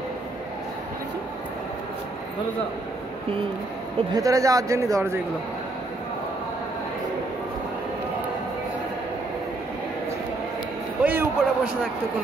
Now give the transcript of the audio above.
ও ভেতরে যাওয়ার জন্য দরজা এগুলো। ওই উপরে বসে থাকতো।